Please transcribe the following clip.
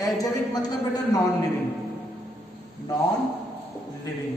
अजैविक मतलब बेटा non living, non living.